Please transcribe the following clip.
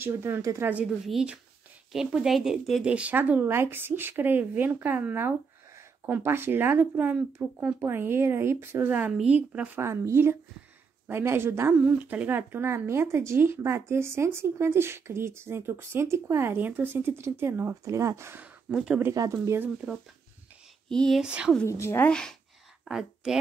De não ter trazido o vídeo. Quem puder ter deixado o like, se inscrever no canal, compartilhado pro companheiro aí, pros seus amigos, pra família. Vai me ajudar muito, tá ligado? Tô na meta de bater 150 inscritos, hein? Tô com 140 ou 139, tá ligado? Muito obrigado mesmo, tropa. E esse é o vídeo, né? Até.